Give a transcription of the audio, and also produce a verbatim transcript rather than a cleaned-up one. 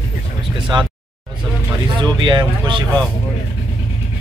उसके साथ सब मरीज़ जो भी आए उनको शिफा हो।